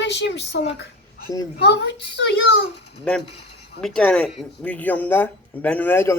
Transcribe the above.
Yemiş salak. Şimdi Havuç suyu. Ben bir tane videomda ben öyle.